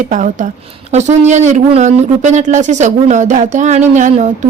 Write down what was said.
पाहता. असून या निर्गुण रूपे नटलासी सगुण, ध्याता आणि ज्ञान. तू.